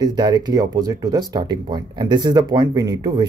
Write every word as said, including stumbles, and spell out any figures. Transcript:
Is directly opposite to the starting point, and this is the point we need to visualize.